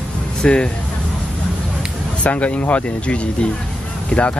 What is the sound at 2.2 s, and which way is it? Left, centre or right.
Speech, left.